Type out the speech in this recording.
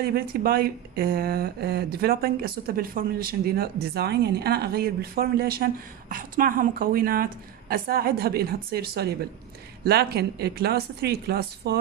Solubility by developing a suitable formulation design، يعني أنا أغير بال formulation، أحط معها مكونات أساعدها بإنها تصير soluble. لكن class 3، class 4.